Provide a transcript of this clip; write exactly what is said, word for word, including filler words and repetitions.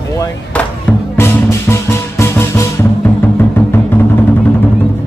Roring.